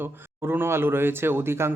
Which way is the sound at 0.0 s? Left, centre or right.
Right.